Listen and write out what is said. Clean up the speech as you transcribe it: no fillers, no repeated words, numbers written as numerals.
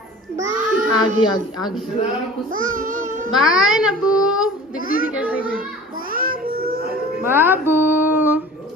आ गई आ गई आ गई। बाय नब्बू, दिख दी कैसे बाबू।